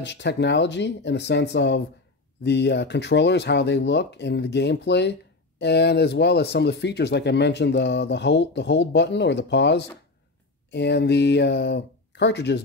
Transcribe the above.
Technology in the sense of the controllers, how they look, and the gameplay, and as well as some of the features, like I mentioned, the hold button or the pause, and the cartridges.